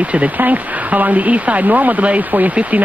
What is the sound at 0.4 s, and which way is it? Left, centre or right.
Speech, right.